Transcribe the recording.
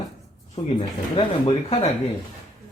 숙이면서. 그러면 머리카락이